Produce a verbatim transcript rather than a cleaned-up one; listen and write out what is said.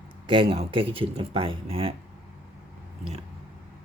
แก้เหงาแก้คิดถึงกันไปนะฮะ เนี่ย